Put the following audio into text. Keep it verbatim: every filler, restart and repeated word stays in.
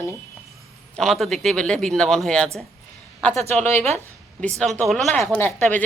আমার তো দেখতেই পেলে বৃন্দাবন হয়ে আছে। আচ্ছা চলো, এবার বিশ্রাম তো হলো না, এখন একটা বেজে।